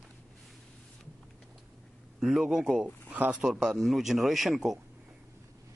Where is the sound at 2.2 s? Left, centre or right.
Centre.